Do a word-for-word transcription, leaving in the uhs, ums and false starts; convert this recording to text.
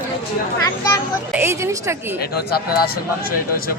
এই জিনিসটা কি? এটা হচ্ছে আপনার আসল মাংস, এটা হচ্ছে।